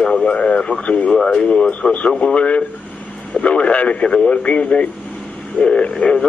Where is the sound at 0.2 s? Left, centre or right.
Left.